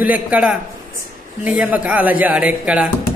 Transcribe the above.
నిధులెక్కడ, నియామకాల జాడెక్కడ?